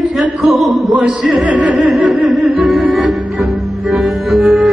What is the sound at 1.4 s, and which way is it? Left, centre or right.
Music, right.